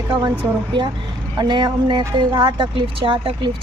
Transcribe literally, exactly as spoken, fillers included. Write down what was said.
એકાવનસો રૂપિયા અને અમને કંઈ આ તકલીફ છે, આ તકલીફ.